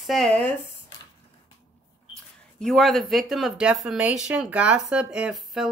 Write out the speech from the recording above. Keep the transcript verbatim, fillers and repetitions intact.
Says, you are the victim of defamation, gossip, and